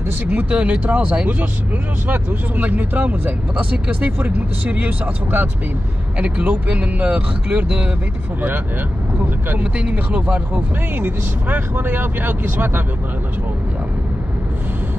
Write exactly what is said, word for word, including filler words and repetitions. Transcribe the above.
Dus ik moet uh, neutraal zijn. Hoezo, hoezo zwart? Hoezo? Omdat ik neutraal moet zijn. Want als ik, stel voor ik moet een serieuze advocaat spelen. En ik loop in een uh, gekleurde, weet ik veel wat. Ja, ja. Dat kan Kom, kom meteen niet meer geloofwaardig over. Nee, niet. Dus ze vragen gewoon aan jou of je elke keer zwart aan wilt naar, naar school. Ja, man.